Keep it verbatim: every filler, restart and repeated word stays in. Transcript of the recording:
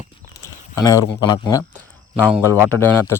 அனைவருக்கும் வணக்கங்க. நான் உங்கள் வாட்டர் டிவைனர்.